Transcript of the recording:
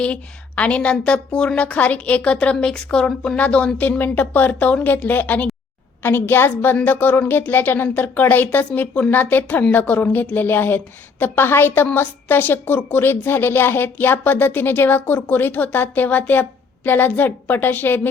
आणि नंतर पूर्ण खारीक एकत्र मिक्स करून पुन्हा 2-3 मिनटं परतवून घेतले आणि गॅस बंद करून घेतल्याच्या नंतर कढईतच मी पुन्हा ते थंड करून घेतलेले आहेत. तर पहा, इथं मस्त असे कुरकुरीत झालेले आहेत. या पद्धतीने जेव्हा कुरकुरीत होतात तेव्हा ते आपल्याला झटपट असे.